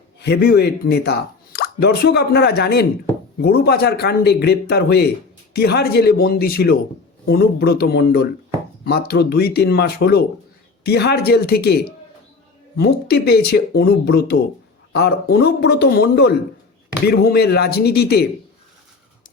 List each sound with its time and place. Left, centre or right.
0.2 s a man's voice: left